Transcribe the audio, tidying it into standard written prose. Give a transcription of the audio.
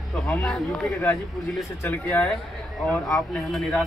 तो हम यूपी के गाजीपुर ज़िले से चल के आए और आपने हमें निराश।